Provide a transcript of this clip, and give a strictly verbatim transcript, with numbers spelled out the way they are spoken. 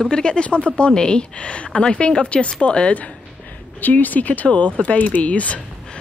We're gonna get this one for Bonnie, and I think I've just spotted Juicy Couture for babies.